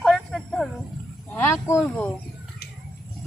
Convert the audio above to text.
খরচ করতে হবে। হ্যাঁ, করবো।